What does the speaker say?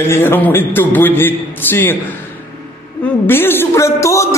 Muito bonitinho. Um beijo para todos.